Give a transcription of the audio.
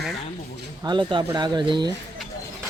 હાલો તો આપણે આગળ જઈએ.